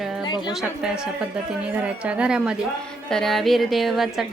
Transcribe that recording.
बघू शकता अशा पद्धतीने घराच्या घरामध्ये. तर वीरदेवाचा.